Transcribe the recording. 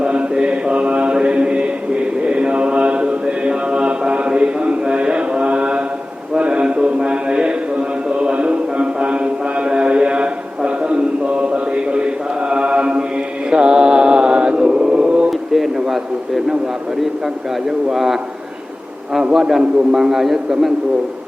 Bhante pavāremi diṭṭhena vā sutena vā parisaṅkāya vā, vadantu maṃ āyasmanto anukampaṃ upādāya passanto paṭikarissāmi. Sādhu. Diṭṭhena vā sutena vā parisaṅkāya vā, vadantu maṃ āyasmanto